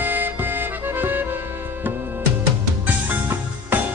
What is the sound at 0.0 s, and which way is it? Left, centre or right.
Music, right.